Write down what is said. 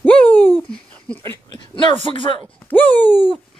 Woo! Never fucking woo!